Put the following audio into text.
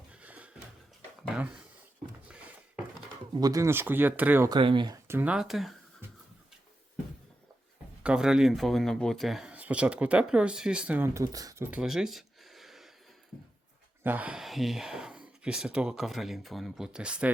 Да. В будиночку є три окремі кімнати. Ковролін повинен бути спочатку утеплювач, звісно, він тут лежить. Да, і після того ковролін повинен бути.